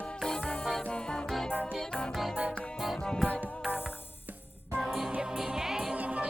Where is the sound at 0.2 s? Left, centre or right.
Centre.